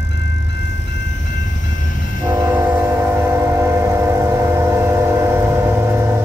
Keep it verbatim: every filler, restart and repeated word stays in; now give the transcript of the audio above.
(no speech)